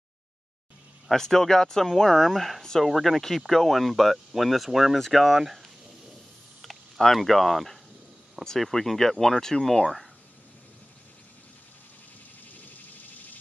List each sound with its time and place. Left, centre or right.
1.1 s speech: centre
7.2 s speech: centre
12.5 s cricket: left